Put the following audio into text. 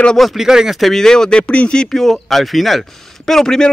Lo voy a explicar en este video de principio al final. Pero primero